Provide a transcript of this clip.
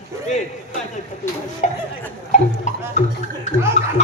ए, काय काय?